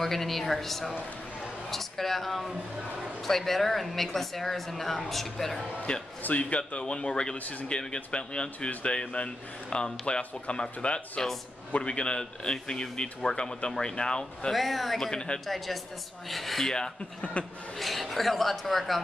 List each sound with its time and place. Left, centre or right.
0.0 s speech: centre
5.9 s speech: left
6.2 s speech: left
6.8 s speech: left
14.5 s speech: centre
15.0 s speech: centre
15.4 s speech: centre
17.2 s speech: left
17.7 s speech: centre